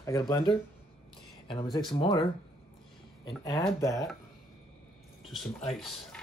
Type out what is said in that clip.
I got a blender, and I'm gonna take some water and add that to some ice.